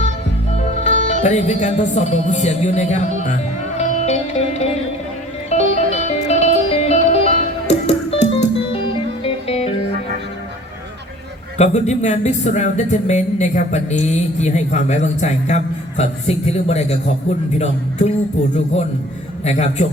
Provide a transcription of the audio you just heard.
ตอนนี้เป็นการทดสอบระบบเสียงอยู่นะครับอ่ะ ขอบคุณทีมงาน Big Surround Entertainment นะครับวันนี้ที่ให้ความไว้วางใจครับขอบสิ่งที่ลืมบ่ได้ก็ขอบคุณพี่น้องทุกผู้ทุกคนนะครับช่วง